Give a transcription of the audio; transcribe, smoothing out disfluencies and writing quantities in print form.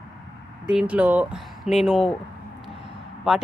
దీంట్లో నేను వాటి.